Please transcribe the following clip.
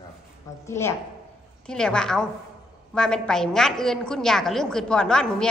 เอา ที่แรกว่าเอา ว่ามันไปงานอื่น คุณย่าก็ลืมคิดพ้อนอนหูเมีย